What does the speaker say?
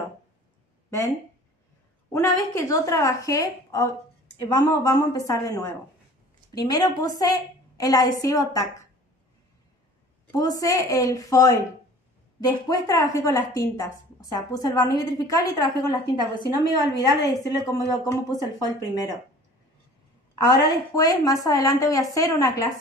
¿Ven? Una vez que yo trabajé, vamos a empezar de nuevo. Primero puse el adhesivo TAC. Puse el foil. Después trabajé con las tintas. O sea, puse el barniz vitrificable y trabajé con las tintas, porque si no me iba a olvidar de decirle cómo puse el foil primero. Ahora después, más adelante voy a hacer una clase.